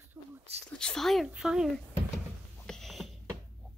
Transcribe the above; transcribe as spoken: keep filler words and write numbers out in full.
So let's, let's fire, fire. Okay.